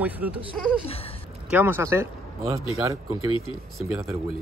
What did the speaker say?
Muy frutos. ¿Qué vamos a hacer? Vamos a explicar con qué bici se empieza a hacer wheelies.